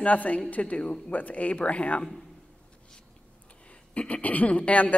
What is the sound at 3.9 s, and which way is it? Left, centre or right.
A woman's voice, left.